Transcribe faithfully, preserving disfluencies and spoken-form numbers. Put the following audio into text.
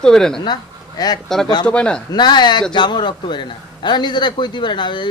তো বেরোয় না? না, এক তারা কষ্ট পায় না? না, এক গামও রক্ত বেরোয় না। এরা নিজেরা কইতে পারে না।